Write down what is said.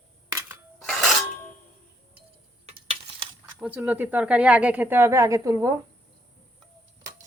কচুরলতির তরকারি আগে খেতে হবে, আগে তুলবো।